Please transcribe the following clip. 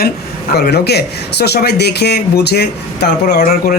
পারবেন। ওকে, সো সবাই দেখে বুঝে তারপর অর্ডার করে।